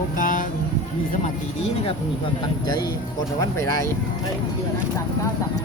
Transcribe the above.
ก็มีสมาธิดีนะครับ มีความตั้งใจกดวันไปได้